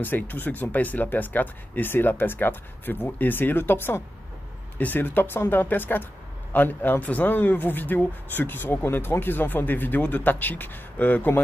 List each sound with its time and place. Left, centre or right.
0.0 s speech: left